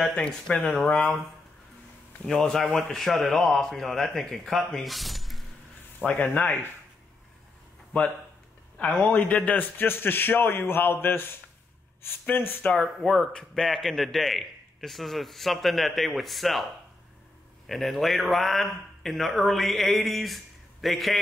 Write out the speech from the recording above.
That thing spinning around. You know, as I went to shut it off, you know, that thing can cut me like a knife. But I only did this just to show you how this SpinStart worked back in the day. This is something that they would sell. And then later on, in the early 80s, they came